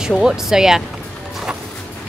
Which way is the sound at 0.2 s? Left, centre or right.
Centre.